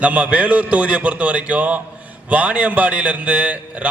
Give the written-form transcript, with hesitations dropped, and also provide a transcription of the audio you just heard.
நம்ம வேலூர் தொகுதியை பொறுத்த வரைக்கும் வாணியம்பாடியிலிருந்து